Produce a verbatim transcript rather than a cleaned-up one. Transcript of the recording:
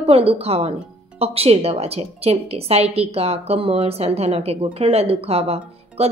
પણ દુખાવાની અક્ષીર દવા છે, જેમ કે સાયટિકા, કમર, સાંધાના કે ગોઠણના દુખાવા.